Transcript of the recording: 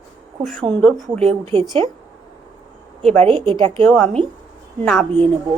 খুব সুন্দর ফুলে উঠেছে। এবারে এটাকেও আমি নাবিয়ে নেব।